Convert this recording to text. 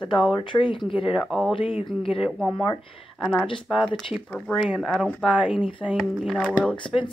The Dollar Tree, you can get it at Aldi, you can get it at Walmart, and I just buy the cheaper brand. I don't buy anything, you know, real expensive.